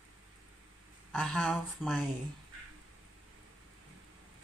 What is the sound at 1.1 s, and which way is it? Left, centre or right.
Speech, centre.